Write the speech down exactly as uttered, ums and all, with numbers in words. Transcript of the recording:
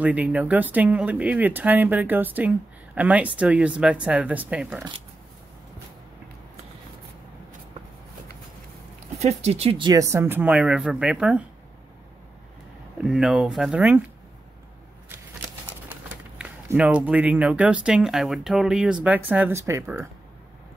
Bleeding, no ghosting, maybe a tiny bit of ghosting. I might still use the backside of this paper. fifty-two G S M Tomoe River paper. No feathering. No bleeding, no ghosting. I would totally use the backside of this paper.